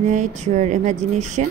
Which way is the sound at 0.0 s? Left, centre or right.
Right.